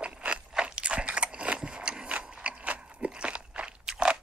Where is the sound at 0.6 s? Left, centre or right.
Right.